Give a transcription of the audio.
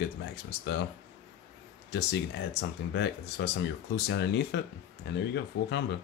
Get the Maximus though, just so you can add something back. That's why some of your Reclusia underneath it, and there you go, full combo.